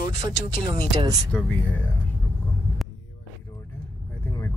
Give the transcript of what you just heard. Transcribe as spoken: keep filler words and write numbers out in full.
Road for two kilometers. तो भी है यार, रुको, ये वाली रोड है I think. मेरे।